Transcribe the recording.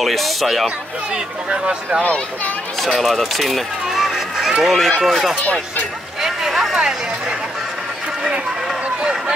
Ja sä laitat sinne kolikoita.